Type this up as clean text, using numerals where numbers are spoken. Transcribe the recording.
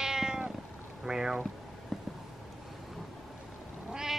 Meow.